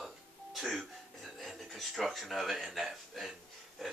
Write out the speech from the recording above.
too, and the construction of it, and.